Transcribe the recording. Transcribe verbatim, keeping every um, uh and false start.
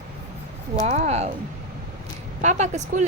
Wow, பாப்பாக்கு school.